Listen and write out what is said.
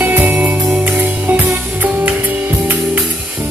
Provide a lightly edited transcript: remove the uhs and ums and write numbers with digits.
(no speech)